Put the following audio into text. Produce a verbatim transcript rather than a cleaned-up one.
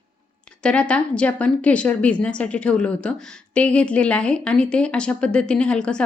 तर आता जे आपण केशर भिजण्यासाठी ठेवलं होतं ते घेतलेलं आहे आणि ते अशा पद्धतीने हलकंसं.